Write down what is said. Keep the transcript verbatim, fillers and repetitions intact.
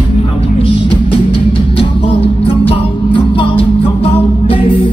I wish. Come on, come on, come on, come on, baby.